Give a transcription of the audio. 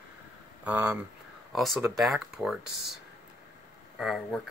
Also, the back ports work.